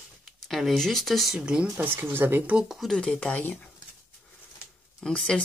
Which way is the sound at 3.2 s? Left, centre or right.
Left.